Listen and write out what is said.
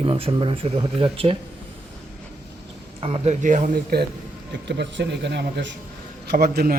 ইমাম সম্মেলন শুরু হতে যাচ্ছে। আমাদের যে এখন দেখতে পাচ্ছেন, এখানে আমাদের খাবার জন্য।